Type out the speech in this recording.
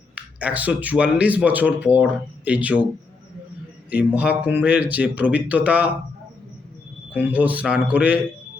144 বছর পর এই যোগ, এই মহাকুম্ভের যে পবিত্রতা, কুম্ভ স্নান করে।